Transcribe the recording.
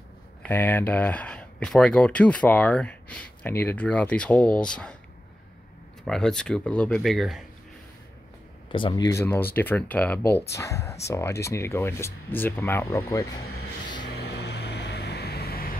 And before I go too far, I need to drill out these holes for my hood scoop a little bit bigger, because I'm using those different bolts. So I just need to go and just zip them out real quick.